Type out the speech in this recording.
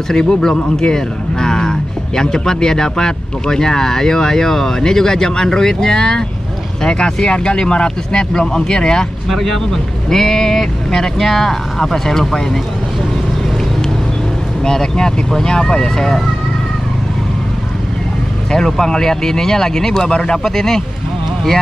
Ribu belum ongkir. Nah, yang cepat dia dapat pokoknya. Ayo, ayo. Ini juga jam Androidnya. Saya kasih harga 500 net belum ongkir ya. Mereknya apa, Bang? Ini mereknya apa saya lupa ini. Mereknya tipenya apa ya? Saya lupa ngelihat di ininya lagi, ini gua baru dapat ini. Oh.